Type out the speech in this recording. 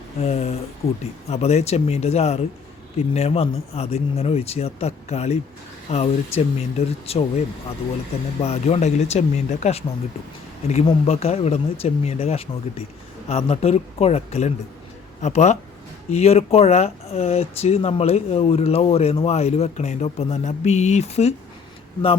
കൂട്ടി. അപ്പോൾ അതേ ചെമ്മീന്റെ ചാറ് പിന്നെയും വന്ന് അതിങ്ങനെ ഒഴിച്ച് ആ തക്കാളിയും ആ ഒരു ചെമ്മീന്റെ ഒരു ചുവയും അതുപോലെ തന്നെ ഭാഗ്യമുണ്ടെങ്കിൽ ചെമ്മീന്റെ കഷ്ണവും കിട്ടും. എനിക്ക് മുമ്പൊക്കെ ഇവിടെ നിന്ന് ചെമ്മീന്റെ കഷ്ണവും കിട്ടി. എന്നിട്ടൊരു കുഴക്കലുണ്ട്. അപ്പോൾ ഈ ഒരു കുഴ വെച്ച് നമ്മൾ ഉരുള ഓരോന്ന് വായിൽ വെക്കണതിന്റെ ഒപ്പം തന്നെ ബീഫ്.